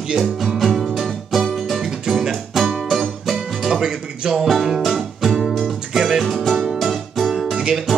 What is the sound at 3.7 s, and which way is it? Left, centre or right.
Music, centre.